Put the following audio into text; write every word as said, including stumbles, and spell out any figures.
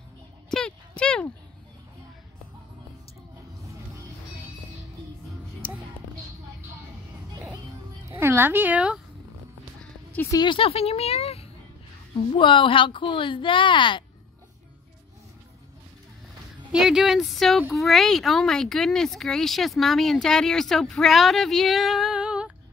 Two, two. I love you. Do you see yourself in your mirror? Whoa, how cool is that? You're doing so great. Oh my goodness gracious. Mommy and Daddy are so proud of you.